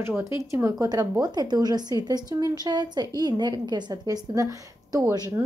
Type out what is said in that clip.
Вот видите, мой кот работает, и уже сытость уменьшается, и энергия, соответственно, тоже.